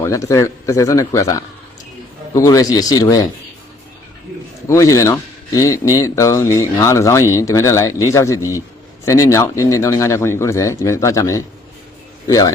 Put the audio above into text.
ပေါ့ဗျာ။30 30ခုကစားကိုကိုရဲရှိရှေ့တွဲကိုကိုရှိတယ်နော်1 2 3 4 5လို့စောင်းရင်ဒီမဲ့တက်လိုက်4 6 8ဒီ10နှစ်မြောက်1 2 3 4 5 6 9 9 30ဒီမဲ့သွားကြမယ်တွေ့ရပါတယ်။